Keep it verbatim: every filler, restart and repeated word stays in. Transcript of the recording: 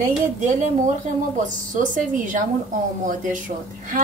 دل مرغ ما با سس ویژمون آماده شد.